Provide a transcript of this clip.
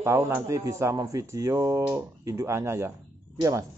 Tahu nanti bisa memvideo indukannya ya. Iya, Mas.